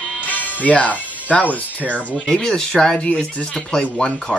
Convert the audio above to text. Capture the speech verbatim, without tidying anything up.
Yeah, that was terrible. Maybe the strategy is just to play one card.